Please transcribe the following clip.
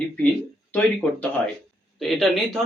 Pin তৈরি করতে হয়। তো এটা নির্ধারণ।